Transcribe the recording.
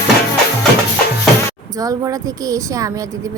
জল ভরা থেকে এসে আমি আর দিদিভাই।